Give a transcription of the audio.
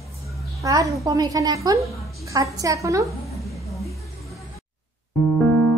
আর রূপম এখানে এখন খাচ্ছে এখনো।